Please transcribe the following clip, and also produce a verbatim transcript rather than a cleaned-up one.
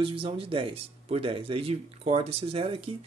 Divisão de dez por dez. Aí corta esse zero aqui.